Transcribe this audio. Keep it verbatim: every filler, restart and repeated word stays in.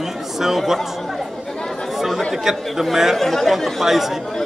C'est un vote. Son étiquette de maire ne compte pas ici.